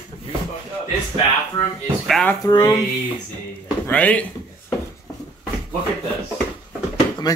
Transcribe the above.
You fucked up. This bathroom is Bathroom. crazy. Right? Look at this. I'm